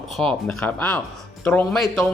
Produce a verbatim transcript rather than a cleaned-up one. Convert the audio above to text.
คอบนะครับอ้าวตรงไม่ตรง